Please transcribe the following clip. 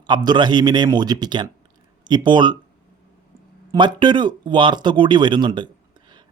അബ്ദുറഹീമിനെ മോചിപ്പിക്കാൻ. ഇപ്പോൾ മറ്റൊരു വാർത്ത കൂടി വരുന്നുണ്ട്.